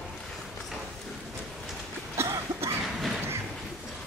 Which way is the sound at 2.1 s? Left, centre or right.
Right.